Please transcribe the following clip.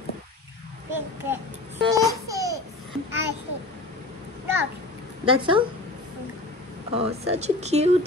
That's all? Oh, such a cute.